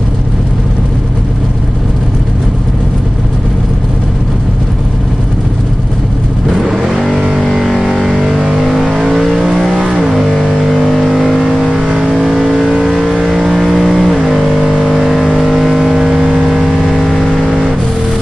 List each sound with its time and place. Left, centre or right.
6.6 s vehicle: centre
7.0 s vehicle: centre
10.1 s music: centre
10.9 s vehicle: centre
13.5 s vehicle: centre
16.9 s vehicle: centre
17.4 s vehicle: centre